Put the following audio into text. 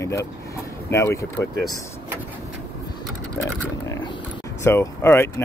Up. Now we could put this back in there. So, all right.